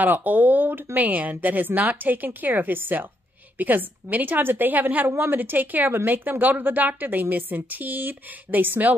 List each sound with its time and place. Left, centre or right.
0.0 s a woman's voice: right